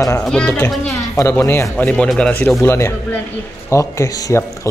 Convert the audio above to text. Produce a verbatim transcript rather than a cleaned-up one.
Mana bentuknya? Oh, ada bonnya ya? Oh, ini bonnya garansi dua bulan ya? Dua bulan, iya. Oke, siap.